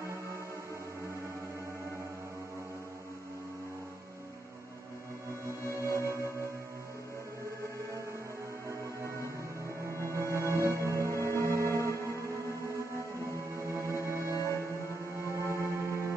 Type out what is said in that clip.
(no speech)